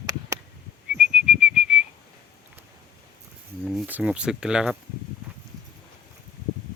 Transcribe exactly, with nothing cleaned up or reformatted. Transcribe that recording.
มันสงบศึกกันแล้วครับ